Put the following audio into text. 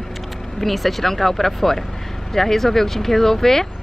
Vinícius tá tirando o carro pra fora. Já resolveu o que tinha que resolver.